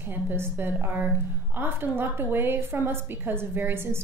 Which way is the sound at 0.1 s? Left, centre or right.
Right.